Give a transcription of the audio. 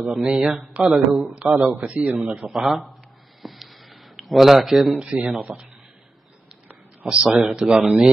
النية قاله كثير من الفقهاء، ولكن فيه نظر. الصحيح اعتبار النية.